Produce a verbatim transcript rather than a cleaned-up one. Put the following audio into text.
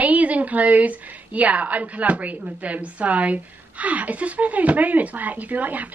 Amazing clothes. Yeah, I'm collaborating with them. So it's just one of those moments where you feel like you have to